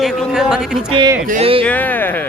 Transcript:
윙크 한번 해드리자. Good game. 오케이.